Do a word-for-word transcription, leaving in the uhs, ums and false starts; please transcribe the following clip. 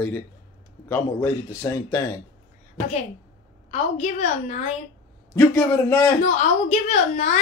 Rate it. I'm gonna rate it the same thing. Okay, I'll give it a nine. You give it a nine? No, I will give it a nine.